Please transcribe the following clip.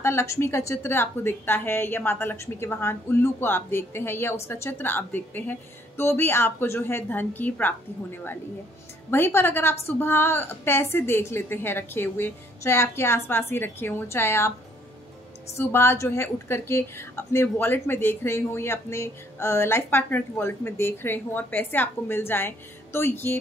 लक्ष्मी का चित्र आपको दिखता है या माता लक्ष्मी के वाहन उल्लू को आप देखते हैं या उसका चित्र आप देखते हैं, तो भी आपको जो है धन की प्राप्ति होने वाली है। वहीं पर अगर आप सुबह पैसे देख लेते हैं रखे हुए, चाहे आपके आसपास ही रखे हों, चाहे आप सुबह जो है उठ करके अपने वॉलेट में देख रहे हो या अपने लाइफ पार्टनर के वॉलेट में देख रहे हो और पैसे आपको मिल जाएं, तो ये